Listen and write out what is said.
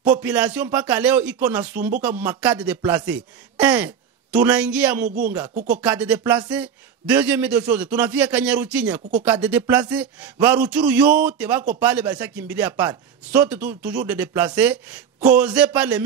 Population mpaka leo iko nasumbuka mu macas de déplacés. Un, tunaingia Mugunga, kuko cas de déplacés. Deuxième des choses, tunafika Kanyaruchinya, kuko cas de déplacés. Baruchuru yote bako pale, balishakimbilia pale, sote toujours de déplacés causé par les.